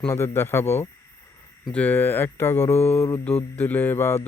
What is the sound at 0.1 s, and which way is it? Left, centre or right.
Speech, left.